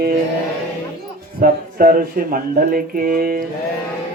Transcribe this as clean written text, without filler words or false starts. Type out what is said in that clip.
సప్తర్షి మండలికి.